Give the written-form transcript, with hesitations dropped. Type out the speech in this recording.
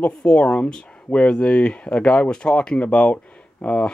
The forums where a guy was talking about